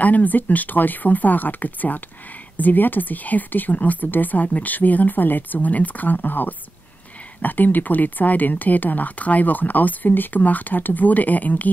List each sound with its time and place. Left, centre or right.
0.0 s speech: left